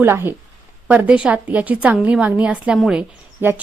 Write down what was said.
आहे. परदेशात याची चांगली मागणी असल्यामुळे याची.